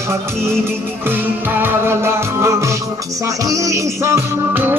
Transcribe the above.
Pag-ibig ko'y para lamang sa iisang.